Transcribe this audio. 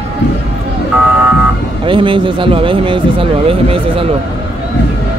A ver si me dice salud, a ver si me dice salud, a ver si me dice salud.